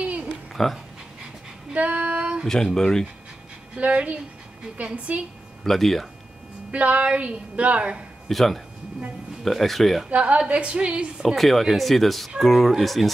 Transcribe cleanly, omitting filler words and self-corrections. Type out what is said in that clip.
Huh? The Which one is blurry? Blurry. You can see. Bloody ah? Blurry. Blur. Which one? The X-ray ah? The X-ray is Okay, I can see the screw is inside.